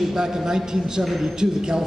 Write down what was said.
Back in 1972, the California.